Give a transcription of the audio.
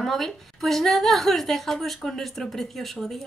Móvil. Pues nada, os dejamos con nuestro precioso día.